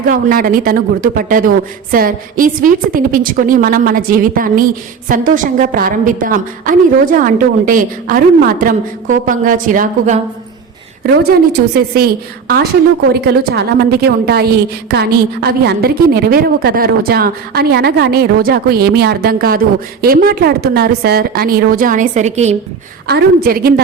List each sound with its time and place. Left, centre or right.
0.1 s a woman's voice: right
13.2 s a woman's voice: right
23.0 s a woman's voice: right